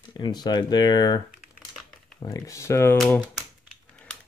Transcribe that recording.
Inside there, like so.